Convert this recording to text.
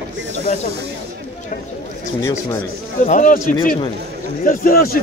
88 88.